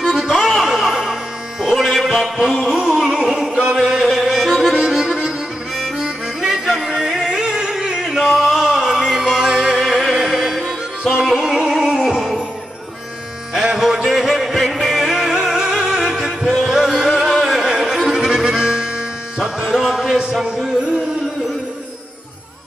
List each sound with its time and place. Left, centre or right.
0.0 s music: centre
1.8 s music: centre
6.4 s music: centre
9.8 s music: centre
13.5 s music: centre
19.4 s speech: centre